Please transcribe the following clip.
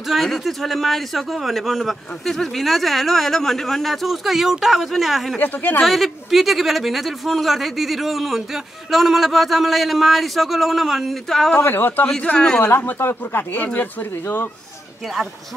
ज्वाइँले चाहिँ छोरीले मारिसक्यो भनेर भन्नुभयो। त्यसपछि भिनाजु हेलो हेलो भनेर भनिरहेको छु, उसको एउटा आवाज पनि आएन। जहिले पिटेको बेला भिनाजुले फोन गर्थे, दिदी रोउनुहुन्थ्यो, लौन मलाई बचा, मलाई यसले मारिसक्यो लौन भन्ने त्यो आवाज। हो, तपाईँले सुन्नुभयो होला, म तपाईँको कुरो काटेँ। मेरो छोरीको हिजो के आज।